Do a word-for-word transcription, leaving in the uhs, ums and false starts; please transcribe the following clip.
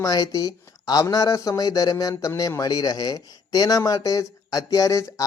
માહિતી આવનારા સમય દરમિયાન તમને મળી રહે તેના માટે જ અત્યારે જ.